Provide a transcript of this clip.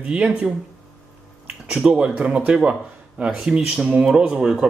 Інгредієнтів. Чудова альтернатива хімічному морозиву, яке